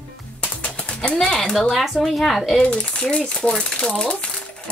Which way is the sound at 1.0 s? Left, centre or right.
Centre.